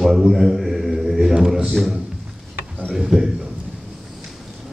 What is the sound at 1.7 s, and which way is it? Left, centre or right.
Speech, centre.